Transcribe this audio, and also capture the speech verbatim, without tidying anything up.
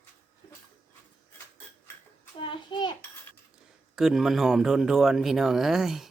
ปลาแซ่บ กลิ่นมันหอมทนทวนพี่น้องเอ้ย.